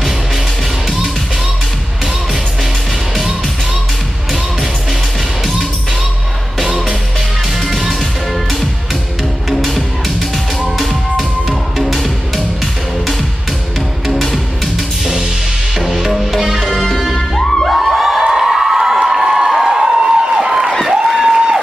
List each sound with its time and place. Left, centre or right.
9.5 s music: centre
15.8 s music: centre
17.4 s music: centre
17.7 s a sound: centre
18.4 s crowd: centre
19.3 s a sound: centre